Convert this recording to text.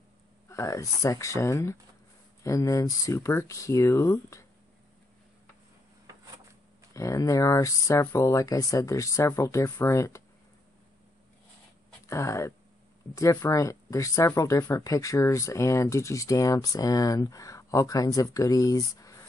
section. And then super cute. And there are several, like I said, there's several different pictures and digistamps and all kinds of goodies.